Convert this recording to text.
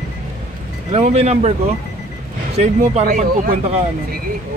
Alam mo ba yung number ko? Save mo para pag Ay, oo nga. pupunta ka ano. Sige.